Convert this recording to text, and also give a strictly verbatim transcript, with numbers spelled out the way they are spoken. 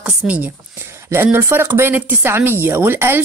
ناقص مية، لأنه الفرق بين التسعمية والألف.